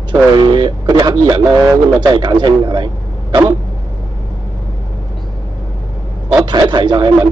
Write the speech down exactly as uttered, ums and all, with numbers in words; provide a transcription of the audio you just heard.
出去嗰啲黑衣人咯，咁啊，真係簡稱係咪？咁我提一提就係民。